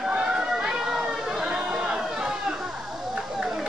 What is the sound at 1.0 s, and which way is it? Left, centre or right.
Chatter, right.